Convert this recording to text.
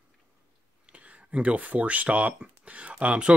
And go force stop. So